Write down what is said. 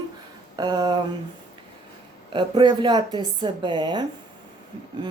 Проявляти себе.